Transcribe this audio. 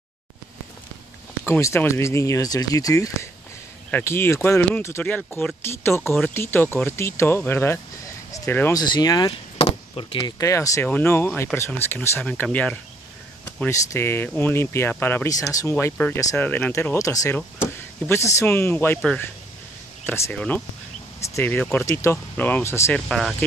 ¿Cómo estamos, mis niños del YouTube? Aquí el cuadro en un tutorial cortito, cortito, cortito, ¿verdad? Le vamos a enseñar, porque créase o no, hay personas que no saben cambiar un limpia parabrisas, un wiper, ya sea delantero o trasero. Y pues este es un wiper trasero, ¿no? Este video cortito lo vamos a hacer para aquellos.